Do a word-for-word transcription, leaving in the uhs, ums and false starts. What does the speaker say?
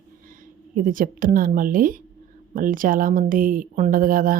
ఇది చెప్తున్నాను మళ్ళీ మళ్ళీ చాలామంది ఉండదు కదా.